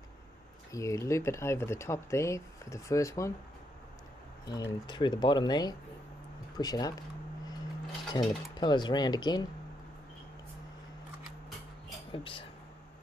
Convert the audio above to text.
You loop it over the top there for the first one, and through the bottom there, push it up. Just turn the propellers around again. Oops.